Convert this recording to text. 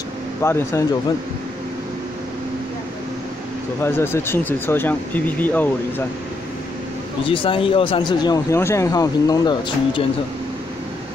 8点39分，所拍摄是亲子车厢 PPP 2503，以及3123次前往屏东县靠屏东的区域监测。